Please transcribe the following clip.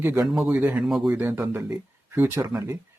ಗಂಡು ಮಗು ಇದೆ, ಹೆಣ್ಮಗು ಇದೆ ಅಂತಂದಲ್ಲಿ ಫ್ಯೂಚರ್ನಲ್ಲಿ.